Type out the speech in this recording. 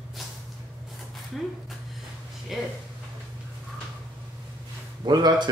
Shit. What did I tell